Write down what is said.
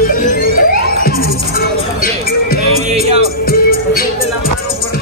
Hey, yo.